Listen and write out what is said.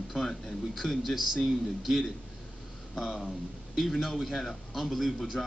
Punt, and we couldn't just seem to get it. Even though we had an unbelievable drive.